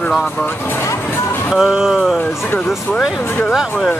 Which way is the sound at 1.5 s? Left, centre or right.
Centre.